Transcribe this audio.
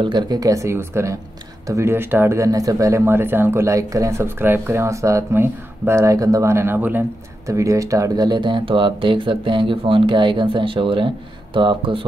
करके कैसे यूज़ करें। तो वीडियो स्टार्ट करने से पहले हमारे चैनल को लाइक करें, सब्सक्राइब करें और साथ में ही बेल आइकन दबाना ना भूलें। तो वीडियो स्टार्ट कर लेते हैं। तो आप देख सकते हैं कि फ़ोन के आइकन शो हो रहे हैं। तो आपको।